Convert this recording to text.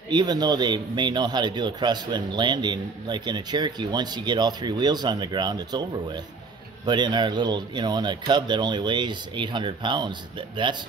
Even though they may know how to do a crosswind landing, like in a Cherokee, once you get all three wheels on the ground, it's over with. But in our little, you know, in a Cub that only weighs 800 pounds, that's